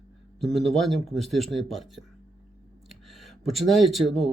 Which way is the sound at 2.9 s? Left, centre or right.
Centre.